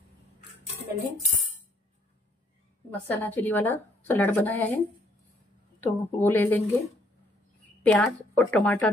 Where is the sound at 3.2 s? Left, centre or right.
Centre.